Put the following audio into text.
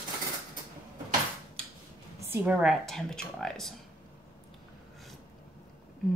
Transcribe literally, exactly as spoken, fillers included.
See where we're at temperature-wise.